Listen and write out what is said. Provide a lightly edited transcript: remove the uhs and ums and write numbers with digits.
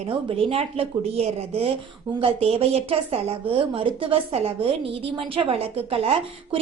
வெளிநாட்டில் குடியேறது, உங்கள் தேவையற்ற செலவு, மருத்துவ செலவு, நீதிமன்ற வழக்குகளை.